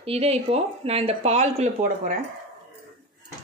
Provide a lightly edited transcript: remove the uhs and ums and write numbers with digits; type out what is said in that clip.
இதை இப்போது நான் இந்த பால்குள்ளே போட போகிறேன்.